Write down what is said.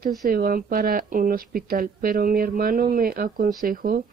Se van para un hospital, pero mi hermano me aconsejó.